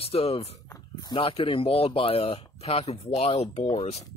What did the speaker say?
Of not getting mauled by a pack of wild boars.